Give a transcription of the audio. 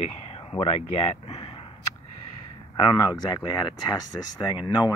What I get. I don't know exactly how to test this thing, and no one.